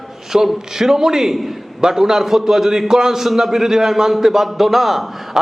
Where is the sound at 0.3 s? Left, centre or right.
Centre.